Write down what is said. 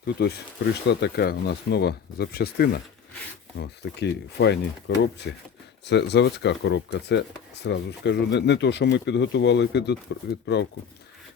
Тут ось прийшла така у нас нова запчастина. От, в такій файній коробці. Це заводська коробка, це сразу скажу, не то, що ми підготували під відправку.